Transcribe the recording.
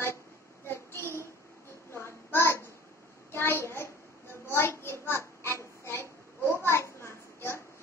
But the tree did not budge. Tired, the boy gave up and said, "O wise master,